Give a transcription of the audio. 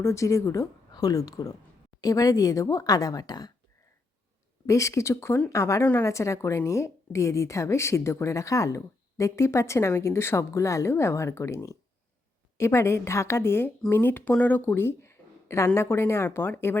জিরে গুঁড়ো, হলুদ গুঁড়ো। এবারে দিয়ে দেবো আদা বাটা। বেশ কিছুক্ষণ আবারও নাড়াচাড়া করে নিয়ে দিয়ে দিতে হবে সিদ্ধ করে রাখা আলু। দেখতেই পাচ্ছেন আমি কিন্তু সবগুলো আলু ব্যবহার করিনি। এবারে ঢাকা দিয়ে মিনিট 15-20 রান্না করে নেওয়ার পর এবার।